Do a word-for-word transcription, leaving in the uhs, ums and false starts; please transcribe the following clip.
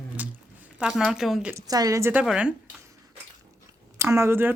তো আপনারা কেউ চাইলে যেতে পারেন। আমরা যদি।